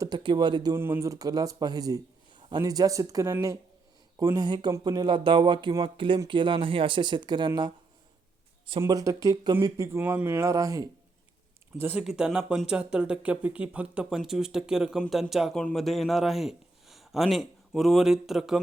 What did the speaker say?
टक्केवारी देऊन मंजूर केलाच पाहिजे. आणि ज्या शेतकऱ्यांनी कोण्याही कंपनीला दावा किंवा क्लेम केला नाही, अशा शेतकऱ्यांना 100% कमी पीक विमा मिळणार आहे. जसं की त्यांना 75%पैकी फक्त 25% रक्कम त्यांच्या अकाउंटमध्ये येणार आहे आणि उर्वरित रक्कम.